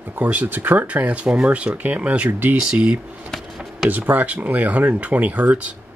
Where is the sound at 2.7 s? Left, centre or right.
Centre.